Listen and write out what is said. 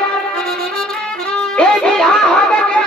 এই বিহা হবে।